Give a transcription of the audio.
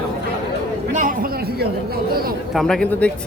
তো আমরা কিন্তু দেখছি।